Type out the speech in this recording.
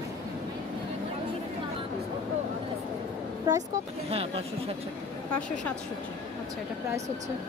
Price কত? হ্যাঁ, 567। 567। আচ্ছা, এটা প্রাইস হচ্ছে।